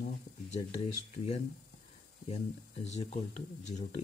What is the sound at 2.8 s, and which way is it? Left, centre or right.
Speech, left.